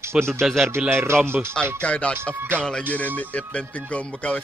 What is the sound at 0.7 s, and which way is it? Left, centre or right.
Speech, right.